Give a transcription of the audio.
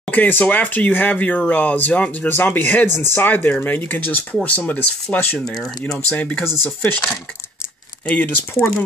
Okay, so after you have your zombie heads inside there, man, you can just pour some of this flesh in there, you know what I'm saying? Because it's a fish tank. And you just pour them.